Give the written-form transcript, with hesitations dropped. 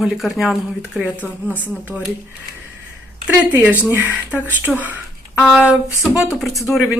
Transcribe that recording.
Лікарняного відкрито на санаторій. 3 тижні. Так що, а в суботу процедури він.